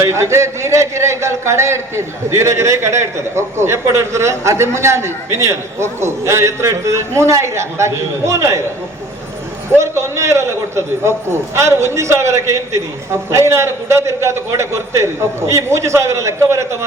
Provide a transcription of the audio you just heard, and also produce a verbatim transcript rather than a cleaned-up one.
ಅದೇ ಧೀರೆ ಧೀರೆ ಈಗ ಕಡೆ ಇಡ್ತೀನಿ. ಧೀರಜ್ ರೈ ಕಡೆ ಇರ್ತದ. ಒಕ್ಕು. ಎಪ್ಪಡು ಇರ್ತದ? ಅದು ಮುನಾನೆ. ಮಿನಿಯನ್. ಒಕ್ಕು. ಎತ್ರ ಇರ್ತದೆ? ಮೂನಾಯಿರ ಬಾಕಿ. ಮೂನಾಯಿರ ಓರ್ಕ ಒನ್ನಾಯಿರ ಎಲ್ಲ ಕೊಡ್ತದೆ. ಒಕ್ಕು. ಆರು ಒಂಜಿ ಸಾವಿರಕ್ಕೆ ಎಂತೀನಿ. ಒಕ್ಕು. ಐನಾರು ಕುಡ ತಿರ್ಗಾತ ಕೋಡೆ ಕೊರ್ತೇರಿ. ಒಕ್ಕು. ಈ ಮೂಜಿ ಸಾವಿರ ಲೆಕ್ಕ ಬರೆತ.